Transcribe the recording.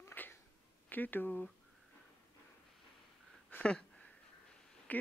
Kitu.